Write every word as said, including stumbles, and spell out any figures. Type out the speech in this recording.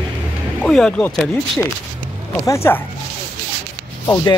خويا هاد l'hôtel يمشي أو فاتح أو داير.